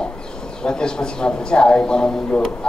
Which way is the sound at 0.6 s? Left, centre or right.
Left.